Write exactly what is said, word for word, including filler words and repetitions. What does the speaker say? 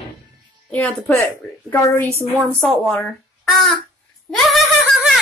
You have to put, gargle you some warm salt water. Uh.